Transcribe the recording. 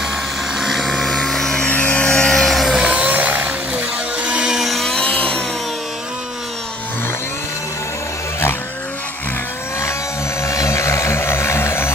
(no speech)